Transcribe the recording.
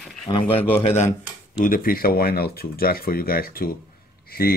And I'm going to go ahead and do the piece of vinyl too, just for you guys to see.